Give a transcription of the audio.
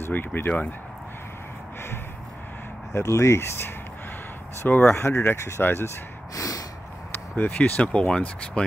We can be doing at least so over 100 exercises, with a few simple ones explained.